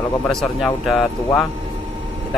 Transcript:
Kalau kompresornya udah tua, kita